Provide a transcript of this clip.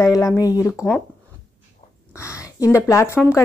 எல்லாமே இருக்கும். இந்த பிளாட்ஃபார்ம்.